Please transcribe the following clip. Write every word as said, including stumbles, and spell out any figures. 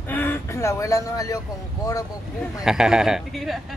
La abuela no salió con coro, con cuma.